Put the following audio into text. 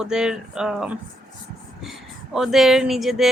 ওদের নিজেদের।